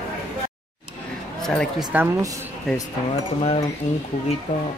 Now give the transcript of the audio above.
Sale, aquí estamos. Voy a tomar un juguito.